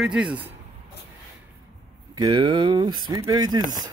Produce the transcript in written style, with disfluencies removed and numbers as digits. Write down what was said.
Jesus. Go, sweet baby Jesus.